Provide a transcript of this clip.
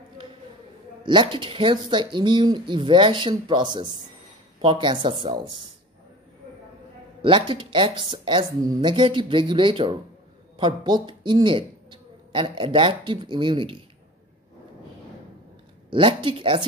Lactate helps the immune evasion process for cancer cells. Lactate acts as negative regulator for both innate and adaptive immunity. Lactic acid.